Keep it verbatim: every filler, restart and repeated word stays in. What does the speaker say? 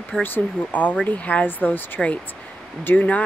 Person who already has those traits. Do not.